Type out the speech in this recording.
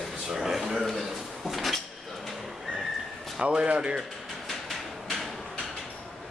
Sir. I'll wait out here.